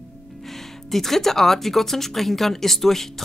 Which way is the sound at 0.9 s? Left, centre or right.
Centre.